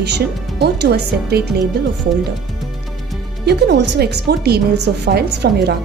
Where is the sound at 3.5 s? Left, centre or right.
Right.